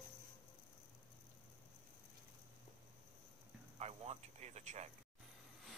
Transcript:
I want to pay the check.